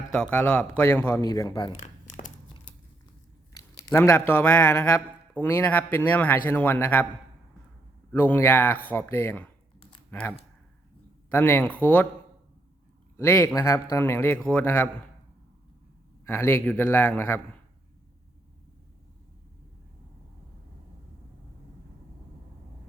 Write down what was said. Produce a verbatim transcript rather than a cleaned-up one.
ต่อเก้ารอบก็ยังพอมีแบ่งปัน ลำดับต่อมานะครับ องค์นี้นะครับเป็นเนื้อมหาชนวนนะครับ ลงยาขอบแดง นะครับ ตำแหน่งโค้ด เลขนะครับตำแหน่งเลขโค้ดนะครับ อ่าเลขอยู่ด้านล่างนะครับ